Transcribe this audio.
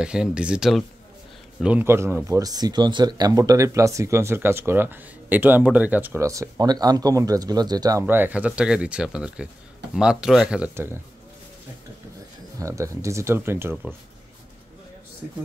দেখেন digital loan কটনের উপর সিকোয়েন্সের এমব্রয়ডারি প্লাস সিকোয়েন্সের কাজ করা, এটাও এমব্রয়ডারি কাজ করা আছে। অনেক আনকমন ড্রেসগুলো যেটা আমরা 1000 টাকায় দিচ্ছি আপনাদেরকে, মাত্র 1000 টাকায়। হ্যাঁ দেখেন ডিজিটাল প্রিন্টের উপর।